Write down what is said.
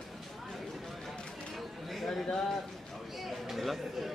मिला।